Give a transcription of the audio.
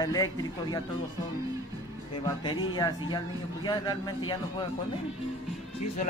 Eléctricos, ya todos son de baterías y ya el niño pues ya realmente ya no juega con él. Sí,